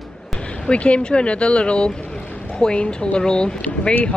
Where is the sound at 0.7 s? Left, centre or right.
Left.